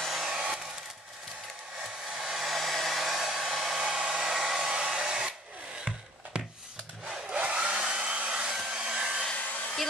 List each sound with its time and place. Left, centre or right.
0.0 s hair dryer: centre
1.8 s hair dryer: centre
3.7 s hair dryer: centre
7.2 s hair dryer: right
9.3 s hair dryer: left